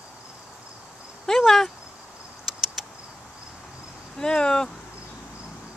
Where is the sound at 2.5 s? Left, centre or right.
Centre.